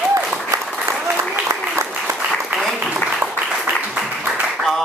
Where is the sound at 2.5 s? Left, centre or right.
Right.